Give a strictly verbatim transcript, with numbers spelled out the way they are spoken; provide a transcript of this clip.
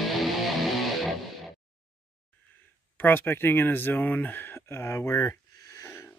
Prospecting in a zone uh, where